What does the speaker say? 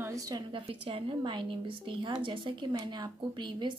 Knowledge Stenography channel. My name is Neha. जैसा कि मैंने आपको प्रीवियस